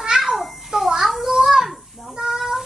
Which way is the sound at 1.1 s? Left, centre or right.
Centre.